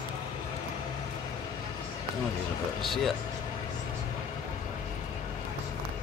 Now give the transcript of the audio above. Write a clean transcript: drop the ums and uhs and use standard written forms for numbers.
Don't know if you're able to see it.